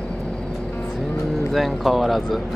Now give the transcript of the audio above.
全然変わらず。